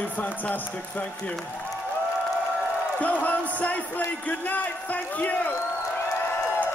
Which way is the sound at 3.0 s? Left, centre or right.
Left.